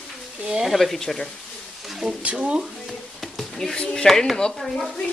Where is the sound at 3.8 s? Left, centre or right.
Centre.